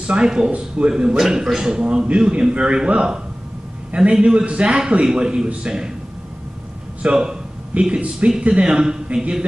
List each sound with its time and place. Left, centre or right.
0.0 s a man's voice: centre
7.0 s speech: right